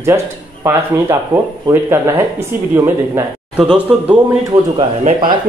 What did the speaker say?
Just 5 minute आपको wait करना है, इसी वीडियो में देखना है। तो दोस्तों 2 मिनट हो चुका है, मैं 5